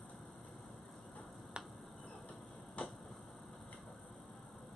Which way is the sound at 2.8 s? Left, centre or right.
Left.